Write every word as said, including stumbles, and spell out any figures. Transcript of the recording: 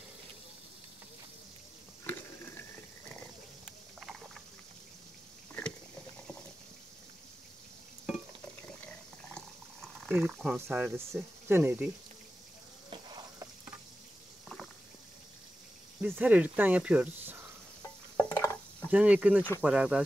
Erik konservesi, can eriği. Biz her erikten yapıyoruz. Can eriklerinde çok var arkadaşlar.